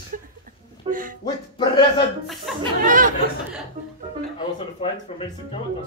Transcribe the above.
With presents. I was on a flight from Mexico. It was